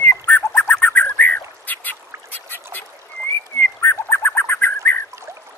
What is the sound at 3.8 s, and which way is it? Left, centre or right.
Bird, left.